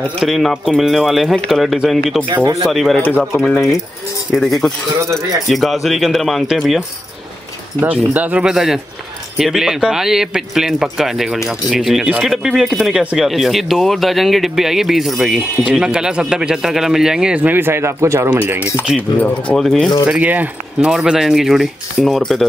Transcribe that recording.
बेहतरीन आपको मिलने वाले हैं। कलर डिजाइन की तो बहुत सारी वैरायटीज आपको मिल जाएंगी। ये देखिए कुछ ये गाजरी के अंदर मांगते हैं भैया। 10 रुपये दर्जन। ये भी पक्का? हाँ, ये प्लेन पक्का है। देखो आप जी। इसकी डब्बी भैया कितने कैसे की आती है? इसकी 2 दर्जन की डिब्बी आएगी 20 रुपए की। इसमें कलर 70-75 कलर मिल जाएंगे। इसमें भी साइज आपको चारों मिल जाएंगे। जी भैया। और देखिए फिर ये 9 रुपये दर्जन की चूड़ी। 9 रुपये।